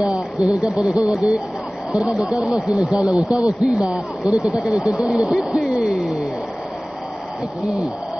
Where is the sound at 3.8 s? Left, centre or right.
Centre.